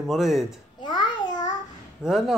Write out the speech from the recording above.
مريض. لا لا. لا لا.